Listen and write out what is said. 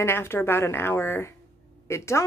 And after about an hour, it